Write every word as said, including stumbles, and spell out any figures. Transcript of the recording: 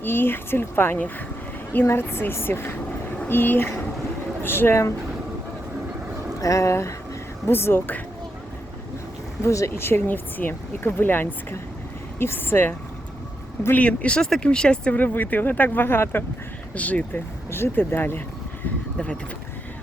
І тюльпанів, і нарцисів, і вже е, бузок. Боже, і Чернівці, і Кобилянська, і все. Блін, і що з таким щастям робити? Його так багато. Жити, жити далі. Давайте.